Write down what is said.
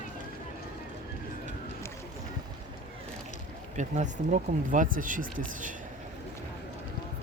15 роком 26 тисяч.